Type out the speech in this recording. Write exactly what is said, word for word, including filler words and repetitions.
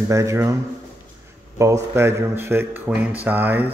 Bedroom. Both bedrooms fit queen size.